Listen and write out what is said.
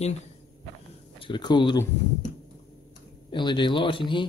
In. It's got a cool little LED light in here.